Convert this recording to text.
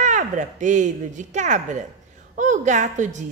Cabra, pelo de cabra. O gato disse.